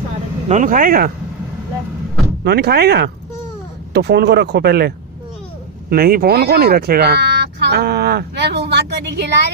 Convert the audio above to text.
नोनू खाएगा? नोनी खाएगा? तो फोन को रखो पहले। नहीं, फोन को नहीं रखेगा। मैं फूफा को नहीं खिला।